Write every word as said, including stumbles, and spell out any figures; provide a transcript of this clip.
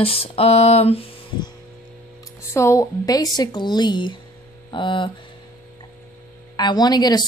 Um, so basically, uh, I want to get a